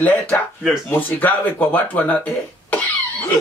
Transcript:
Leta, Yes. Musigawe kwa watu wana.